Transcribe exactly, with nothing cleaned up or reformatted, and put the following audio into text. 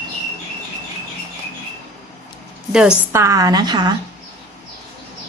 The Star นะคะ